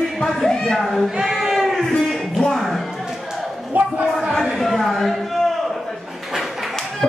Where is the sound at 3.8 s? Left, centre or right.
Right.